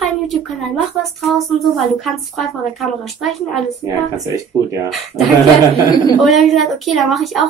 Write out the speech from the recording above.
Einen YouTube-Kanal, mach was draus und so, weil du kannst frei vor der Kamera sprechen, alles super. Ja, kannst du echt gut, ja. Danke. Und dann habe ich gesagt, okay, dann mache ich auch.